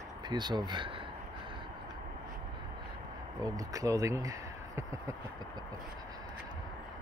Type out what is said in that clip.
Piece of old clothing.